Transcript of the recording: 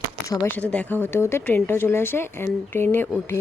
সবার সাথে দেখা হতে হতে ট্রেনটাও চলে আসে অ্যান্ড ট্রেনে উঠে।